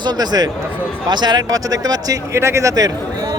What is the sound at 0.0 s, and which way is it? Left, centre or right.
Speech, right.